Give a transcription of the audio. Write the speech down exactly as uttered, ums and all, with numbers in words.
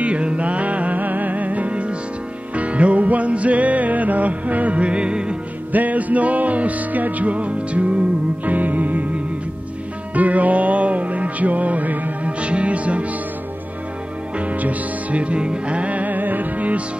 Realized no one's in a hurry, there's no schedule to keep. We're all enjoying Jesus, just sitting at his